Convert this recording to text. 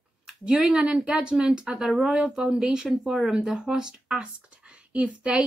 During an engagement at the Royal Foundation Forum, the host asked if they